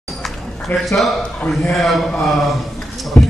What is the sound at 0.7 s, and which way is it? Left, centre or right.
Speech, left.